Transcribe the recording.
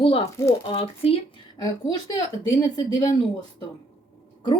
Була по акції, коштує 11,90.